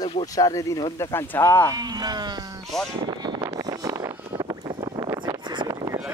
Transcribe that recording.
गोठ सार्ने दिन हो नि त कान्छा। विशेष गरी।